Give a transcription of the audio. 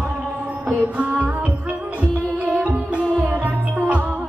ด้วยความภักดีไม่มีรักซ้อน